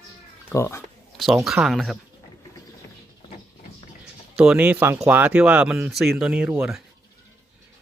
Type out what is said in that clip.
ก็สองข้างนะครับ ตัวนี้ฝั่งขวาที่ว่ามันซีลตัวนี้รั่วนะ